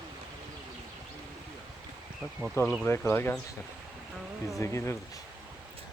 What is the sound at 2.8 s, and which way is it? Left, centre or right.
Speech, left.